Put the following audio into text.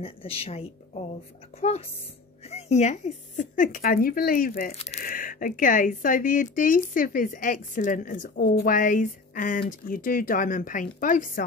The shape of a cross. Yes, can you believe it? Okay, so the adhesive is excellent as always, and you do diamond paint both sides.